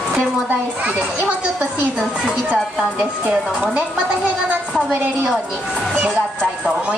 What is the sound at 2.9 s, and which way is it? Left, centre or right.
Speech, centre.